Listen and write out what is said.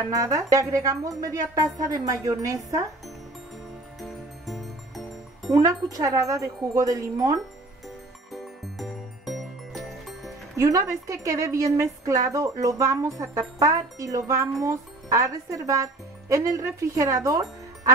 Nada. Le agregamos media taza de mayonesa, una cucharada de jugo de limón y una vez que quede bien mezclado lo vamos a tapar y lo vamos a reservar en el refrigerador.